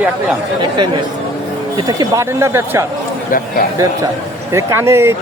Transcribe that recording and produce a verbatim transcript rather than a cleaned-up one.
একটাই আনছি। একটাই নিয়ে এসছে। এটা কি বাড়েন না ব্যবসা? ব্যবসা। ব্যবসা। এ কানে।